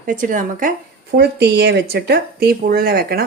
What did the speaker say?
വെച്ചിട്ട് നമുക്ക് ഫുൾ തീയെ വെച്ചിട്ട് തീ ഫുള്ളിൽ വെക്കണം.